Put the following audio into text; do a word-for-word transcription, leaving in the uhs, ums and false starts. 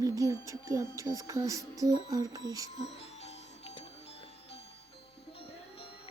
Bir gir çık yapacağız. Kastı arkadaşlar.